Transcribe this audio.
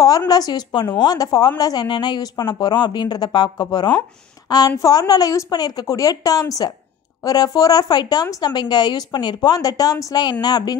Formulas use பண்ணுவோம். அந்த formulas என்னென்ன யூஸ் பண்ண போகிறோம் அப்படின்றத பார்க்க போகிறோம். அண்ட் ஃபார்முலாவில் யூஸ் பண்ணியிருக்கக்கூடிய டேர்ம்ஸ் ஒரு 4 or 5 terms நம்ம இங்கே யூஸ் பண்ணியிருப்போம். அந்த டேர்ம்ஸ்லாம் என்ன அப்படின்னு.